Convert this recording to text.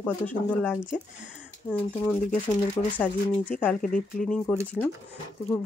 কত সুন্দর লাগছে। তো মন্দিরকে সুন্দর করে সাজিয়ে নিয়েছি। কালকে ডিপ ক্লিনিং করেছিলাম, তো খুব।